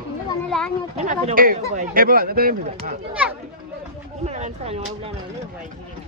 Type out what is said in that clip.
Ne ma Eh, baba, ne tɛ. Ne ma.